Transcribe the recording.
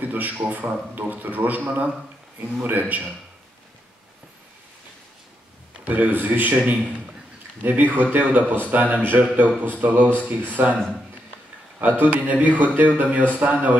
Do škofa dr. Rožmana in mu reče: Prevzvišeni, ne bi hotel, da postanem žrtev pustolovskih sanj, a tudi ne bi hotel, da mi ostane.